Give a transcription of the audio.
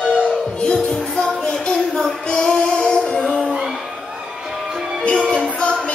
You can fuck me in my bedroom. You can fuck me.